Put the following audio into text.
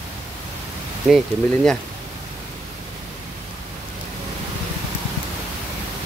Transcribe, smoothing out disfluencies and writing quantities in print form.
Nih demilinnya.